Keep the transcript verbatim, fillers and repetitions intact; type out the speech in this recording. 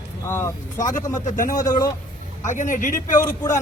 ಆ, ಸ್ವಾಗತ ಮತ್ತು ಧನ್ಯವಾದಗಳು. ಹಾಗೇನೆ D D P ಅವರು ಕೂಡ.